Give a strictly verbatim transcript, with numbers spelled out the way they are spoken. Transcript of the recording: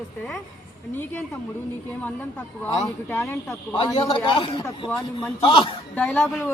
వస్తే నీకేం తమ్ముడు, నీకేం అందం తక్కువ, నీకు టాలెంట్ తక్కువ, నీకు యాక్టింగ్ తక్కువ, నువ్వు మంచి డైలాగులు.